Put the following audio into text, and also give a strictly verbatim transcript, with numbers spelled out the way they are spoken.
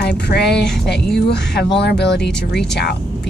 I pray that you have vulnerability to reach out.